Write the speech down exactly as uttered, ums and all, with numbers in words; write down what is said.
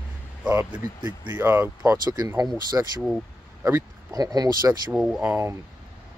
Uh, they they, they uh, partook in homosexual, every homosexual um,